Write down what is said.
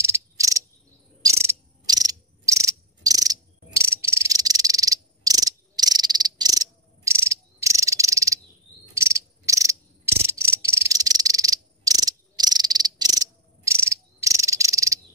(no speech)